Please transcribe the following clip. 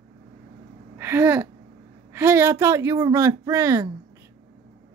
Hey, I thought you were my friend.